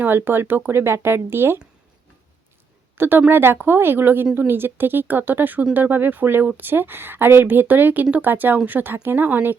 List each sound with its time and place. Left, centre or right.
0.0 s speech: right
3.0 s speech: right